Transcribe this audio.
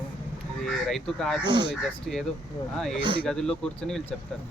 ఇది రైతు కాదు, జస్ట్ ఏదో ఏసీ గదుల్లో కూర్చొని వీళ్ళు చెప్తారు.